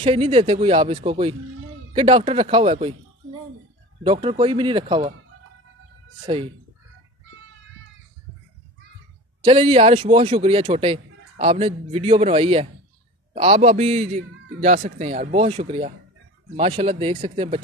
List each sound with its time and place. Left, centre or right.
0.0 s speech: centre
4.0 s speech: centre
6.2 s speech: centre
9.4 s a man's voice: centre